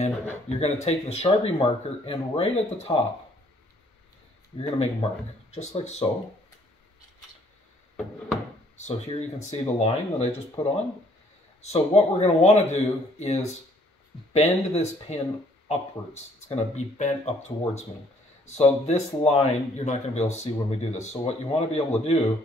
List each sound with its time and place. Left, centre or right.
0.0 s speech: centre
4.5 s speech: centre
8.7 s speech: centre